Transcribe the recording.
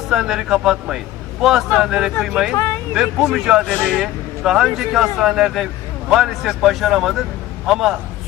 Hastaneleri kapatmayın. Bu hastanelere kıymayın ve bu mücadeleyi daha önceki hastanelerde maalesef başaramadık ama.